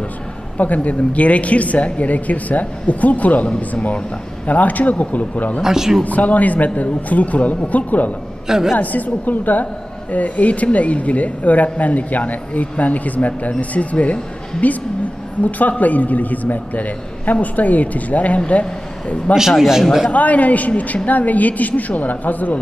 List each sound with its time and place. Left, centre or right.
0.8 s speech: left
5.6 s speech: centre
6.0 s speech: left
8.5 s speech: centre
8.7 s a man's voice: left
15.8 s a man's voice: left
19.3 s a man's voice: centre
20.1 s speech: left